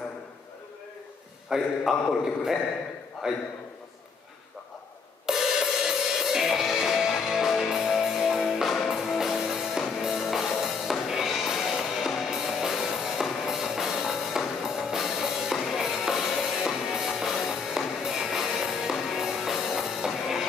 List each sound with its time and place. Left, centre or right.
1.5 s a man's voice: centre
3.2 s a man's voice: centre
5.2 s music: centre